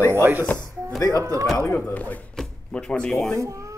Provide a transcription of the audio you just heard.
Did they up the value of the, like, Which one do you want?